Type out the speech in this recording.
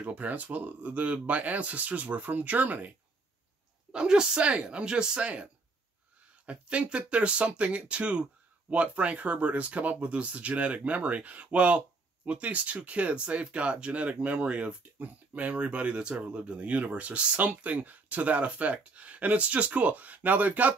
Parents? Well, my ancestors were from Germany. I'm just saying. I think that there's something to what Frank Herbert has come up with as the genetic memory. Well, with these two kids, they've got genetic memory of everybody that's ever lived in the universe or something to that effect. And it's just cool. Now they've got